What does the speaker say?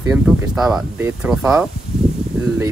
Que estaba destrozado. Le